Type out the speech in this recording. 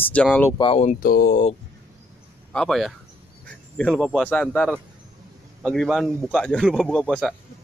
Jangan lupa untuk apa ya? Jangan lupa puasa, ntar maghriban buka, jangan lupa buka puasa.